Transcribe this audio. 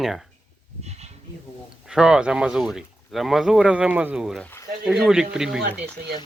Що за мазурі? За мазура, за мазура. Жулік прибіг. Що я.